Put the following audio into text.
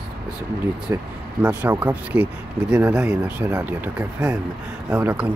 Z ulicy Marszałkowskiej, gdy nadaje nasze radio TOK FM. Eurokoń.